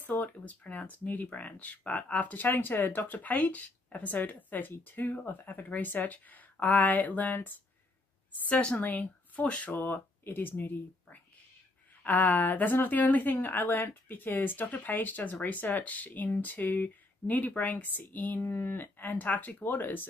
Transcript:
Thought it was pronounced nudibranch, but after chatting to Dr. Page, episode 32 of Avid Research, I learnt certainly, for sure, it is nudibranch. That's not the only thing I learnt, because Dr. Page does research into nudibranchs in Antarctic waters.